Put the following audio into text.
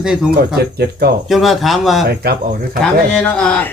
ใส่ถุง 9779 จนว่าถามว่า ไปกลับเอานะครับ ถามยังไงเนาะ